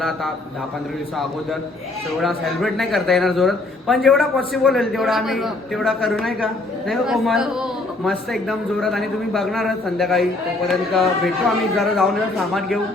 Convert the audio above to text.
आता 10-15 दिवसा अगोदर. तेवढा सेलिब्रेट नाही करता येणार जोरात, पण जेवढा पॉसिबल होईल तेवढा आम्ही तेवढा करू, नाही का? नाही का कोमल? मस्त एकदम जोरात. आणि तुम्ही बघणारच संध्याकाळी. तोपर्यंत भेटू आम्ही, जरा जाऊन येऊ, सामान घेऊ.